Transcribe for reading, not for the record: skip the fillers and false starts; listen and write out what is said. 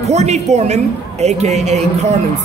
Courtney Foreman, aka Carmen.